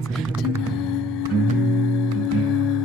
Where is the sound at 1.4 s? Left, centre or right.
Left.